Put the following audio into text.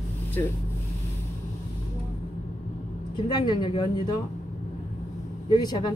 저 김장영 여기 언니도 여기 재단.